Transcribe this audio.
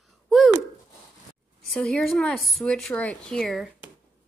Woo! So here's my Switch right here.